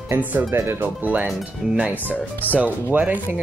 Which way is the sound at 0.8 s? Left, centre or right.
Right.